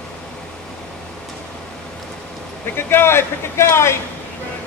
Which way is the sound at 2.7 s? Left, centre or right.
Left.